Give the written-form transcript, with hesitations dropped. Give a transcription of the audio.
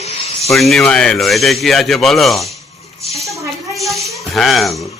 পূর্ণিমা এলো, এটা কি আছে বলো? হ্যাঁ।